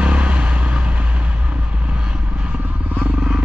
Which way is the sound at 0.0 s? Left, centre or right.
Right.